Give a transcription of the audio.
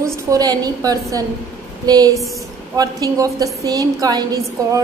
Used for any person, place or thing of the same kind is called.